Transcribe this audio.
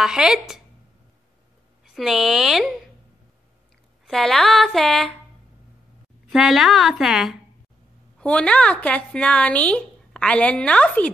1، 2، 3. 3. هناك اثنان على النافذة.